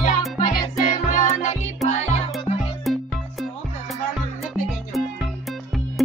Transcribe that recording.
Pa' que se muevan de aquí para allá. No, pero eso para los nenes pequeños.